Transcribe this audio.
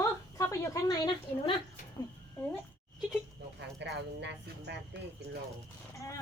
เข้าไปอยู่ข้างในนะอีหนูนะนี่อีหนูนะ ลงខាងក្រៅណាស៊ីបានទេចន្លង อ้า